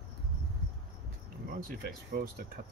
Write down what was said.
And once you've exposed the